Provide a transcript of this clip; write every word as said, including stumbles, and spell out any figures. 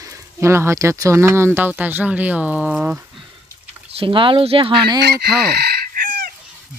Nhưng là họ cho cho nó nó đâu ta ra liò. Xin ngó lúc chế họ nè thâu.